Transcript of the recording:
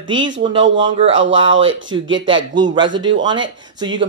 These will no longer allow it to get that glue residue on it, so you can